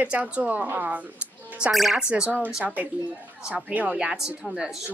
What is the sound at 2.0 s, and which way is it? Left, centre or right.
A woman's voice, centre.